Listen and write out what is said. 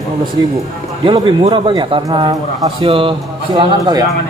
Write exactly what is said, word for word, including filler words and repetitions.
lima belas ribu. Dia lebih murah Bang ya karena hasil silangan kali ya.